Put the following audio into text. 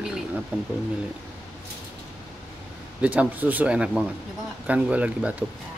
Mili. 80 mili. Dicampur susu enak banget. Kan gue lagi batuk.